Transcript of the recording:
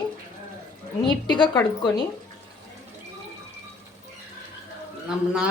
నీట్గా కడుక్కొని.